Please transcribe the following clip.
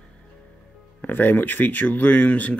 Very much feature rooms and